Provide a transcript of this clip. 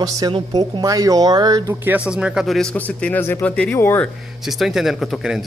sendo um pouco maior do que essas mercadorias que eu citei no exemplo anterior. Vocês estão entendendo o que eu estou querendo